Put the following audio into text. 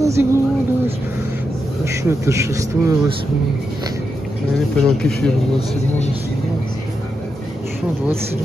Гадость. А что это, 6, 8? Я не понял, кефир 27, 7. Что, 27?